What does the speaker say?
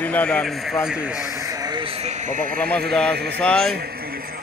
Argentina dan Prancis. Babak pertama sudah selesai.